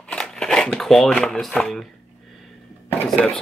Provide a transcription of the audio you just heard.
The quality on this thing is absolutely